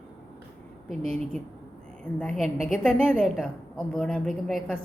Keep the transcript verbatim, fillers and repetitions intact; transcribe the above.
പിന്നെ എനിക്ക് എന്താ ഉണ്ടെങ്കിൽ തന്നെ അതെ കേട്ടോ, ഒമ്പത് മണിയാകുമ്പോഴേക്കും ബ്രേക്ക്ഫാസ്റ്റ്.